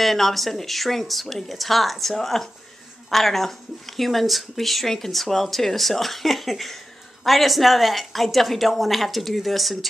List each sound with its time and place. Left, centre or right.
0.0 s speech: centre